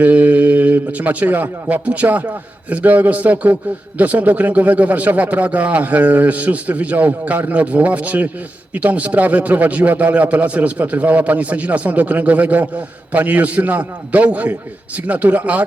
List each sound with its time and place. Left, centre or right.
0.0 s a man's voice: right